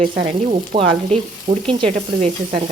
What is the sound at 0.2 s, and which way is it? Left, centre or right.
Frying, right.